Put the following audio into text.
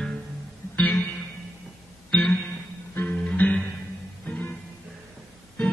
(no speech)